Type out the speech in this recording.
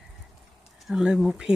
A load more.